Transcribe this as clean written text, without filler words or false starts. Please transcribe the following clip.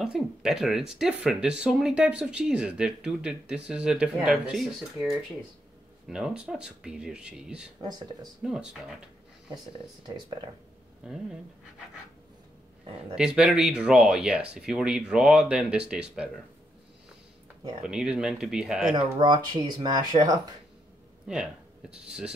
Nothing better. It's different. There's so many types of cheeses. There are two. This is a different type of cheese. This is superior cheese. No, it's not superior cheese. Yes, it is. No, it's not. Yes, it is. It tastes better. All right. And tastes better to eat raw, yes. If you were to eat raw, then this tastes better. Yeah. Paneer is meant to be had. In a raw cheese mashup. Yeah. This